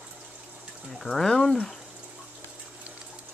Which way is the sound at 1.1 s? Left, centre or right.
Centre.